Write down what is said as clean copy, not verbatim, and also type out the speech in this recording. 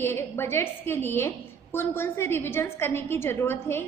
Budgets के लिए कौन कौन से रिविजन्स करने की ज़रूरत है।